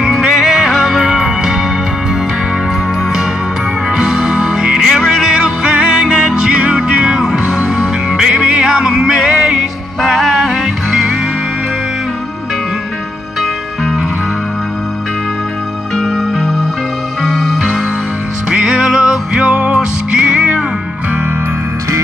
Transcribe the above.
Never. And every little thing that you do, and baby, I'm amazed by you. The smell of your skin.